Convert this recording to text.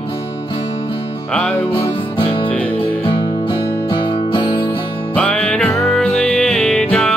I was tempted by an early age.